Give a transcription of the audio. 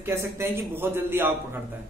कह सकते हैं कि बहुत जल्दी आग पकड़ता है।